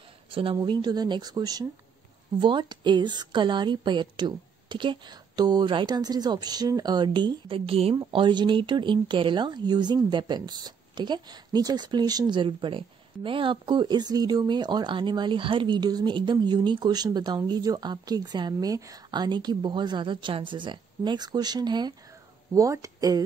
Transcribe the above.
So now moving to the next question, what is Kalaripayattu? ठीक है, तो right answer is option D, the game originated in Kerala using weapons. ठीक है, नीचे explanation जरूर पढ़े। मैं आपको इस वीडियो में और आने वाली हर वीडियोस में एकदम यूनिक क्वेश्चन बताऊंगी जो आपके एग्जाम में आने की बहुत ज़्यादा चांसेस है। नेक्स्ट क्वेश्चन है, what is